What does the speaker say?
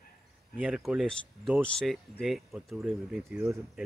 Miércoles 12 de octubre de 2022.